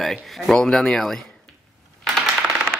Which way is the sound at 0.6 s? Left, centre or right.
Centre.